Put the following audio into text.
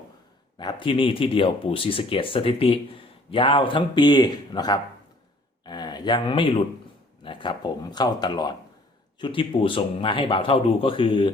นะครับที่นี่ที่เดียวปู่ศรีสะเกษสถิติ ยาวทั้งปีนะครับ ยังไม่หลุดนะครับผมเข้าตลอด ชุดที่ปู่ส่งมาให้บ่าวเท่าดูก็คือ